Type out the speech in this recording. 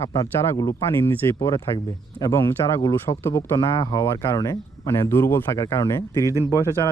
আপনার চারাগুলো পানির নিচেই পড়ে থাকবে এবং চারাগুলো শক্তপোক্ত না হওয়ার কারণে, মানে দুর্বল থাকার কারণে 30 দিন বয়সে চারা।